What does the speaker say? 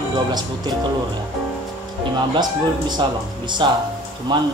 12 butir telur ya. 15 bisa bang, bisa, cuman.